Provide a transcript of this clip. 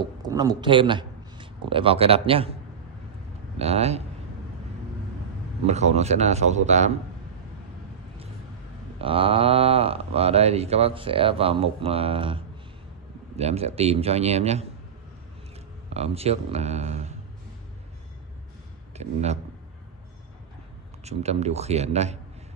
Cũng là mục thêm này, cũng lại vào cài đặt nhá. Đấy, mật khẩu nó sẽ là 6 số 8. Đó, và đây thì các bác sẽ vào mục mà để em sẽ tìm cho anh em nhé. Hôm trước là thiết lập trung tâm điều khiển đây.